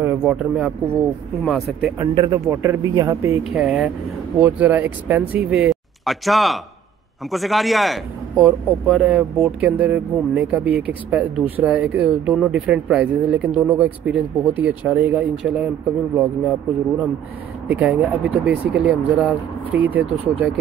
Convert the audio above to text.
Water में आपको वो घुमा सकते हैं। Under the water भी यहाँ पे एक है, वो ज़रा एक्सपेंसिव है। अच्छा, हमको सिखा रिया है। और ऊपर बोट के अंदर घूमने का भी एक दूसरा एक, दोनों डिफरेंट प्राइजेज हैं, लेकिन दोनों का एक्सपीरियंस बहुत ही अच्छा रहेगा। इंशाल्लाह हम कमिंग ब्लॉग में आपको ज़रूर हम दिखाएंगे। अभी तो बेसिकली हम ज़रा फ्री थे तो सोचा कि।